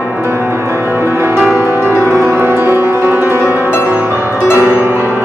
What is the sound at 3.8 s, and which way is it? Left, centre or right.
Music, right.